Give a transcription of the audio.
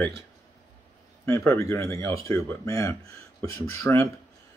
I mean, probably good anything else too, but man, with some shrimp.